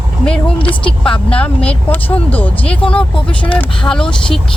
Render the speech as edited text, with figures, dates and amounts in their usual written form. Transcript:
মেয়ের home district Pabna. মেয়ের পছন্দ যে কোনো প্রফেশনের ভালো শিক্ষিত।